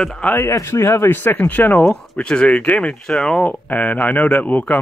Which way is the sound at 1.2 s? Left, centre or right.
Left.